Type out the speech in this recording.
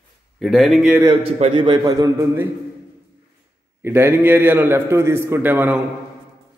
ఈ dining area వచ్చి 10 by 10 ఉంటుంది. ఈ డైనింగ్ ఏరియాలో లెఫ్ట్ తీసుకుంటే మనం